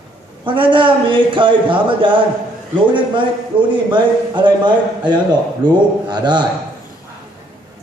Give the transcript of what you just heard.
เพราะนั้นถ้ามีใครถามอาจารย์ รู้นั่นไหมรู้นี่ไหมอะไรไหมอาจารย์บอกรู้หาได้